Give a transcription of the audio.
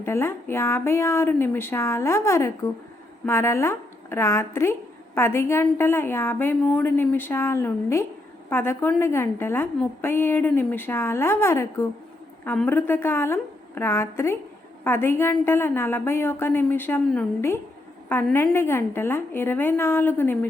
గంటల 56 నిమిషాల వరకు. మరల రాత్రి 10 గంటల 53 నిమిషాల నుండి 11 గంటల 37 నిమిషాల వరకు. అమృతకాలం రాత్రి 10 గంటల 41 నిమిషం నుండి 12 గంటల 24 నిమిషాల.